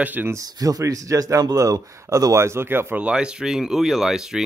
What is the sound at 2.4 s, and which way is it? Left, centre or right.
Speech, right.